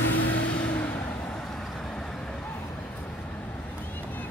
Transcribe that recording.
(no speech)